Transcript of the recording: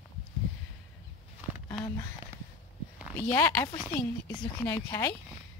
But yeah, everything is looking okay.